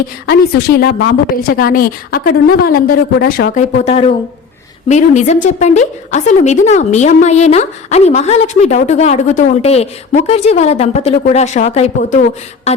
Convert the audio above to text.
అని సుశీల బాంబు పేల్చగానే అక్కడున్న వాళ్ళందరూ కూడా షాక్ అయిపోతారు. మీరు నిజం చెప్పండి, అసలు మిథున మీ అమ్మాయేనా అని మహాలక్ష్మి డౌటుగా అడుగుతూ ఉంటే ముఖర్జీ వాళ్ళ దంపతులు కూడా షాక్ అయిపోతూ,